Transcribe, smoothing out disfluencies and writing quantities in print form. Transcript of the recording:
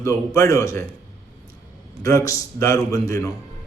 ઉપાડ્યો છે ડ્રગ્સ દારૂબંધીનો.